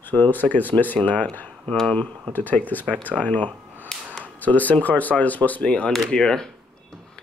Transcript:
So it looks like it's missing that. I'll have to take this back to Ainol. So the SIM card slot is supposed to be under here.